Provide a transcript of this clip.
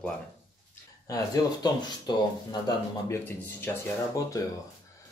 Планы. Дело в том, что на данном объекте, где сейчас я работаю,